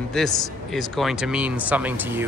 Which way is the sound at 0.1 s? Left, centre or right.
Centre.